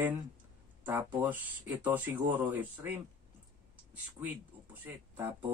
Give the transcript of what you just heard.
Tapos ito siguro is shrimp, squid, opposite. Tapos